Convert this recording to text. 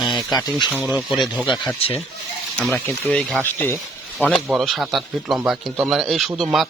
Cutting সংগ্রহ করে ধোকা খাচ্ছে। আমরা কিন্তু এই ঘাসটি অনেক বড়, 7-8 ফিট লম্বা, কিন্তু আমরা এই শুধু মাথা।